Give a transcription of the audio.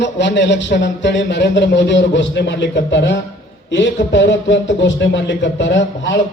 One election ಅಂತೇಳಿ ನರೇಂದ್ರ ಮೋದಿ ಅವರು ಘೋಷಣೆ ಮಾಡ್ಲಿಕ್ಕತ್ತಾರ. ಏಕ ಪೌರತ್ವ ಅಂತ ಘೋಷಣೆ ಮಾಡ್ಲಿಕ್ಕತ್ತಾರ. ಬಹಳ.